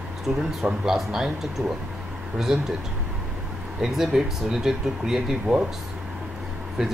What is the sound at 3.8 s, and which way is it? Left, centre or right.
Speech, centre.